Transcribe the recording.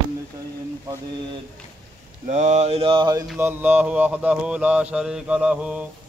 كل شيء قدير. لا إله إلا الله وحده لا شريك له.